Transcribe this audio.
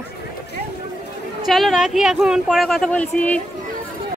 চলো রাখি এখন, পরে কথা বলছি।